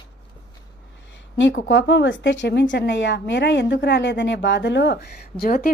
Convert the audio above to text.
నీకు కోపం వస్తే క్షమించన్నయ్యా. మీరా ఎందుకు రాలేదనే బాధలో జ్యోతి.